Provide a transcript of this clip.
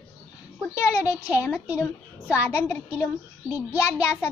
കുട്ടികളുടെ ക്ഷേമത്തിലും സ്വാതന്ത്ര്യത്തിലും വിദ്യാഭ്യാസ.